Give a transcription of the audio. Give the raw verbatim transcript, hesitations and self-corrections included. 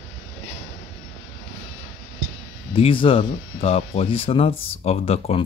These are the positioners of the control.